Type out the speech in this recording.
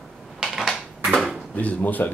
This is most likely.